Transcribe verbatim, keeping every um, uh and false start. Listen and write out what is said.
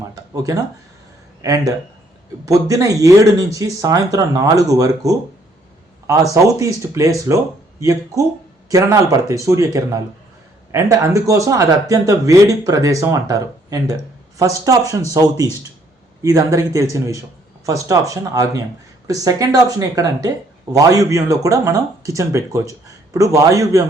ఓకేనా? అండ్ పొద్దున ఏడు నుంచి సాయంత్రం నాలుగు వరకు ఆ సౌత్ ఈస్ట్ ప్లేస్లో ఎక్కువ కిరణాలు పడతాయి, సూర్యకిరణాలు. అండ్ అందుకోసం అది అత్యంత వేడి ప్రదేశం అంటారు. And first option south east, ఇది అందరికీ తెలిసిన విషయం. ఫస్ట్ ఆప్షన్ ఆగ్నేయం. ఇప్పుడు సెకండ్ ఆప్షన్ ఎక్కడంటే వాయువ్యంలో కూడా మనం కిచెన్ పెట్టుకోవచ్చు. ఇప్పుడు వాయువ్యం.